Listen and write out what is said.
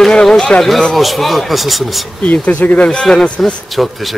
Merhaba, hoş geldiniz. Merhaba, hoş bulduk. Nasılsınız? İyiyim, teşekkür ederim. Sizler nasılsınız? Çok teşekkür.